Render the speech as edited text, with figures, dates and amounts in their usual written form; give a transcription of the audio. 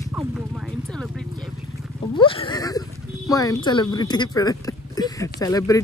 అమ్మో, మా ఆయన సెలబ్రిటీ అయిపోయింది. అబ్బో, మా ఆయన సెలబ్రిటీ అయిపోయాడు. సెలబ్రిటీ.